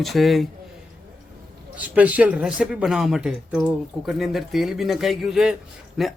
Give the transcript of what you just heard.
છે special recipe બનાવવા માટે. તો કુકરની અંદર તેલ બી નખાઈ ગયું છે ને.